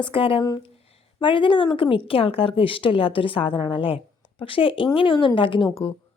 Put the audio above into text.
നമസ്കാരം. വഴുതന നമുക്ക് മിക്ക ആൾക്കാർക്കും ഇഷ്ടമില്ലാത്തൊരു സാധനമാണല്ലേ? പക്ഷേ ഇങ്ങനെയൊന്ന് ഉണ്ടാക്കി നോക്കൂ.